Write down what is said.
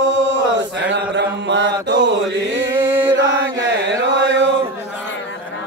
सण ब्रह्मा तोली रंग रोयो।